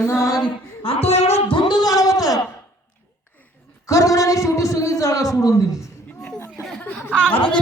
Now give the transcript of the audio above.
आणि तो एवढा धुंद झाला होता, कर्दळाने शेवटी सगळी जागा सोडून दिली. आता ते.